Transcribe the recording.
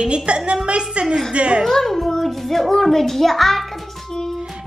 Beni tanımışsınızdır. Uğur Mucize Uğur Böceği arkadaşı.